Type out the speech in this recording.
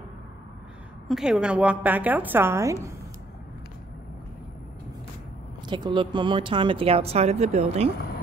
Okay, we're going to walk back outside. Take a look one more time at the outside of the building.